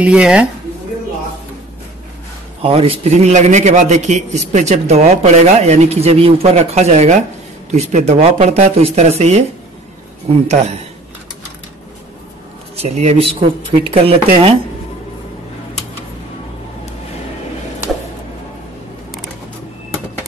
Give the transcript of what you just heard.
लिए है। और स्प्रिंग लगने के बाद देखिए इस पे जब दबाव पड़ेगा, यानी कि जब ये ऊपर रखा जाएगा तो इस पे दबाव पड़ता है तो इस तरह से ये घूमता है। चलिए अब इसको फिट कर लेते हैं।